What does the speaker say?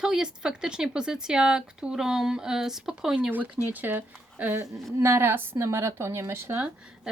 To jest faktycznie pozycja, którą spokojnie łykniecie na raz na maratonie, myślę.